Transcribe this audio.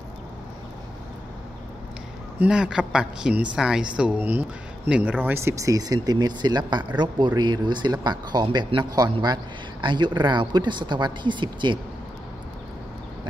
นาคปักหินทรายสูง 114 เซนติเมตรศิลปะลพบุรีหรือศิลปะขอมแบบนครวัด อายุราวพุทธศตวรรษที่ 17